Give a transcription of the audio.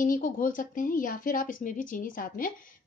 चीनी को घोल सकते हैं या फिर आप इसमें भी चीनी साथ में।